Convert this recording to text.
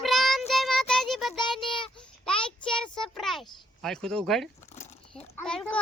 રામ, જય માતાજી બધાને. Like, share, subscribe. આખું તો ઉઘાડ. તડકો.